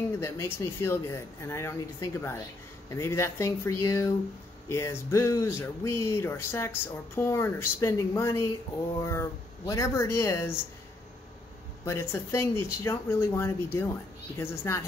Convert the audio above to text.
That makes me feel good and I don't need to think about it. And maybe that thing for you is booze or weed or sex or porn or spending money or whatever it is, but it's a thing that you don't really want to be doing because it's not